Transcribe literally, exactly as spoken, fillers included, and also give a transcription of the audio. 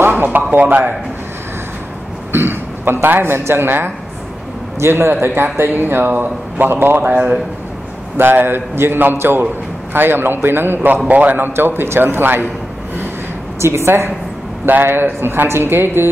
មកប៉ះពាល់ដែរ ប៉ុន្តែមិនមែនចឹងណា យើងនៅតែត្រូវការទិញរបស់របរដែលដែលយើងនាំចូល ហើយអំឡុងពេលហ្នឹងរបស់របរដែលនាំចូលភាគច្រើនថ្លៃ ជាពិសេសដែលសំខាន់ជាងគេគឺ។